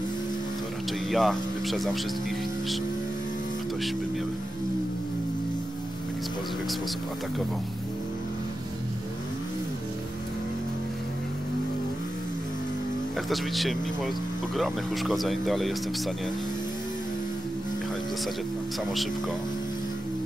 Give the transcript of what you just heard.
To raczej ja wyprzedzam wszystkich, niż ktoś by mnie w jakiś sposób atakował. Jak też widzicie, mimo ogromnych uszkodzeń dalej jestem w stanie jechać w zasadzie tak samo szybko.